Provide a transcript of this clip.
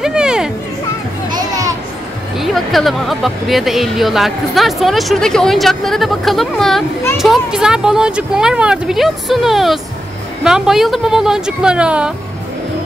Değil mi? Evet. İyi bakalım. Aa, bak buraya da elliyorlar. Kızlar sonra şuradaki oyuncaklara da bakalım mı? Çok güzel baloncuklar vardı biliyor musunuz? Ben bayıldım bu baloncuklara.